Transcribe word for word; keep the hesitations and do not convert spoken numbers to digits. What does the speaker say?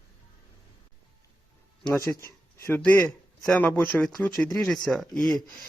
Значить, сюди, це, мабуть, що відключить, відріжеться і.